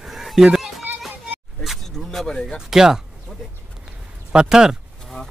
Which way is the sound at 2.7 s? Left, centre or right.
Centre.